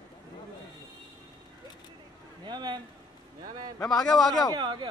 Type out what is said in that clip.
Neha ma'am. Ma'am आगे आओ, आगे आओ।